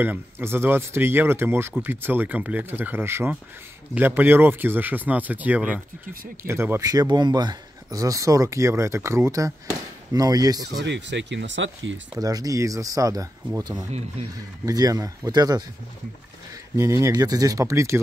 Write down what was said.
За 23 евро ты можешь купить целый комплект, это хорошо. Для полировки за 16 евро это вообще бомба. За 40 евро это круто. Но есть... Посмотри, всякие насадки есть. Подожди, есть засада. Вот она. Где она? Вот этот? Не-не-не, где-то здесь по плитке.